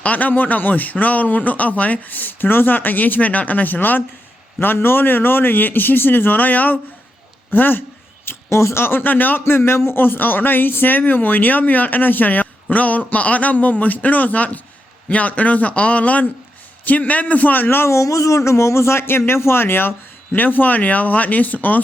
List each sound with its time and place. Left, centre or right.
0.0 s a man's voice: left
9.4 s a man's voice: left
17.8 s speech: left